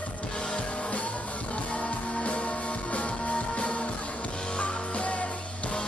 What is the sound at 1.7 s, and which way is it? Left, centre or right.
Music, left.